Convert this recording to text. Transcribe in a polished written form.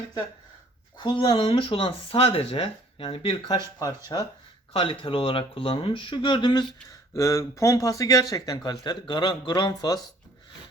Kullanılmış olan sadece yani birkaç parça kaliteli olarak kullanılmış. Şu gördüğümüz pompası gerçekten kaliteli. Grundfos.